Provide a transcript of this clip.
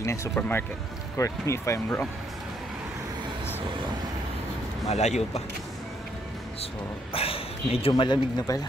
Supermarket. Correct me if I'm wrong. So, malayo pa. So, medyo malamig na pala.